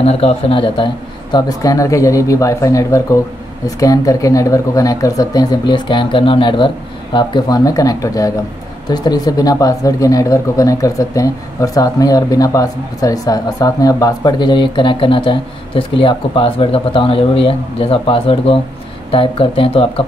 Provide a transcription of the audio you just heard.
Scanner का option आ जाता है। तो आप स्कैनर के ज़रिए भी वाईफाई नेटवर्क को स्कैन करके नेटवर्क को कनेक्ट कर सकते हैं। सिंपली स्कैन करना और नेटवर्क आपके फ़ोन में कनेक्ट हो जाएगा। तो इस तरीके से बिना पासवर्ड के नेटवर्क को कनेक्ट कर सकते हैं। और साथ में अगर बिना साथ में आप पासवर्ड के ज़रिए कनेक्ट करना चाहें तो इसके लिए आपको पासवर्ड का पता होना ज़रूरी है। जैसा आप पासवर्ड को टाइप करते हैं तो आपका।